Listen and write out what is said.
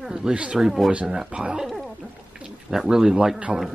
At least three boys in that pile. That really light color.